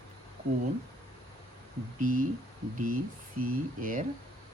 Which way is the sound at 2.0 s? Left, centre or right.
Right.